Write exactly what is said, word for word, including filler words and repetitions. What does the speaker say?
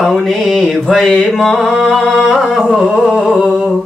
पाउने भए म हो।